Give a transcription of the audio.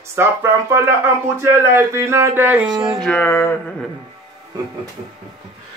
Stop from follow and put your life in a danger.